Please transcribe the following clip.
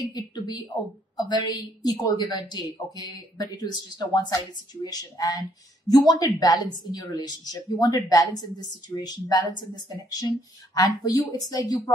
It to be a very equal give and take, okay? But it was just a one-sided situation, and you wanted balance in your relationship. You wanted balance in this situation, balance in this connection. And for you, it's like you